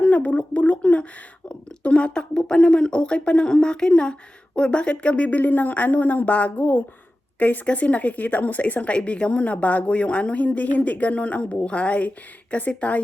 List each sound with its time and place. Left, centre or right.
0.0 s a sound: left
1.5 s speech: left
5.3 s speech: left
6.6 s speech: left
7.3 s speech: left